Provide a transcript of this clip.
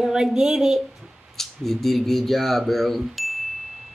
I did it. You did a good job, bro.